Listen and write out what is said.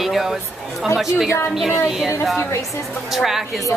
Diego is a much bigger community, and track is a